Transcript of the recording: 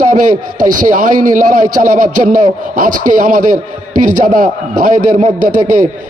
হবে। তাই সেই আইনি লড়াই চালাবার জন্য আজকে আমাদের পীরজাদা ভাইদের মধ্যে থেকে